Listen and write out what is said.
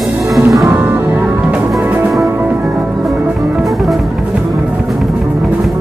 (no speech)